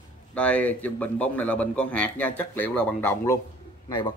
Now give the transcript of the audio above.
Đây bình bông này là bình con hạt nha, chất liệu là bằng đồng luôn. Này bà.